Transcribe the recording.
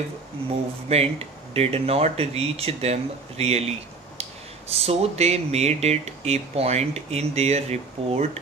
Movement did not reach them really. So they made it a point in their report.